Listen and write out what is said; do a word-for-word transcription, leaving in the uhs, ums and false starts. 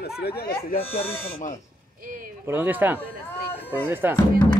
La estrella, la estrella aquí arriba nomás. ¿Por dónde está? ¿Por dónde está?